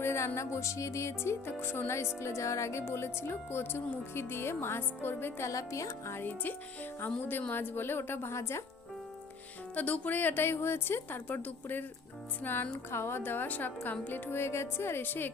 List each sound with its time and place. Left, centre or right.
0.0 s music: left
0.3 s music: left
2.8 s speech: left
5.5 s speech: left
6.1 s speech: left
9.7 s speech: left
14.3 s speech: left